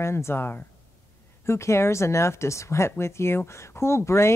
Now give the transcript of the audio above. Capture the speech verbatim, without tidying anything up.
Friends are. Who cares enough to sweat with you, who'll brave.